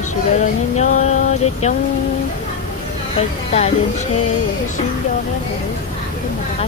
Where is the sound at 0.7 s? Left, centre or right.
Left.